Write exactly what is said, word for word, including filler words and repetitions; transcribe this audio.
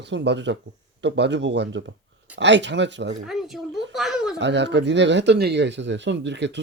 손 마주 잡고 딱 마주 보고 앉아봐. 아이, 장난치지 말고. 아니, 지금 뽀뽀하는 거잖아. 아니, 아까 니네가 했던 얘기가 있어서 손 이렇게 두.